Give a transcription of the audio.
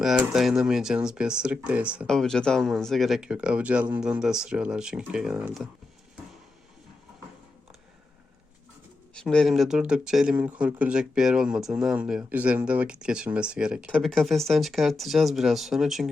Eğer dayanamayacağınız bir ısırık değilse. Avuca da almanıza gerek yok. Avuca alındığında ısırıyorlar çünkü genelde. Şimdi elimde durdukça elimin korkulacak bir yer olmadığını anlıyor. Üzerinde vakit geçirmesi gerek. Tabii kafesten çıkartacağız biraz sonra çünkü